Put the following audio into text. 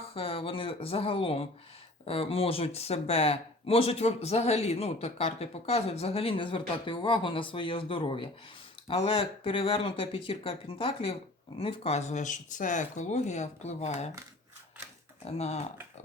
Вони загалом можуть взагалі, ну так карти показують, взагалі не звертати увагу на своє здоров'я. Але перевернута п'ятірка пентаклів не вказує, що це екологія впливає на